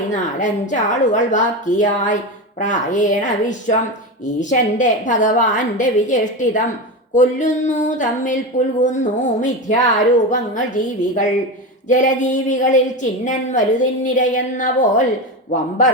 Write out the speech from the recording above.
നാലഞ്ചാളുകൾ ബാക്കിയായി. പ്രായേണ വിശ്വം ഈശന്റെ ഭഗവാന്റെ വിചേഷ്ടിതം കൊല്ലുന്നു തമ്മിൽ പുൽകുന്നു മിഥ്യാരൂപങ്ങൾ ജീവികൾ. ജലജീവികളിൽ ചിന്നൻ വലുതിന്നിരയെന്ന പോൽ വമ്പർ.